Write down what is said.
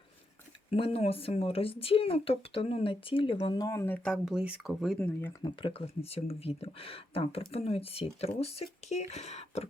Ми носимо роздільно, тобто, ну, на тілі воно не так близько видно, як, наприклад, на цьому відео. Так, пропоную ці трусики.